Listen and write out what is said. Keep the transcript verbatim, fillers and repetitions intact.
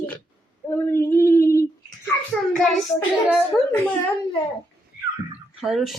Karıştıralım mı anne? Karıştır.